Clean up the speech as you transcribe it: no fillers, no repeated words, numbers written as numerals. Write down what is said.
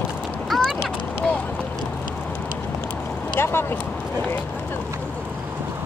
Ya, papi.